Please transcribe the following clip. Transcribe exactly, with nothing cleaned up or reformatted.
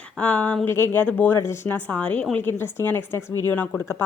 உங்களுக்கு எங்கேயாவது போர் அடிச்சிச்சுன்னா சாரி. உங்களுக்கு இன்ட்ரெஸ்டிங்காக next next video நான் கொடுக்க.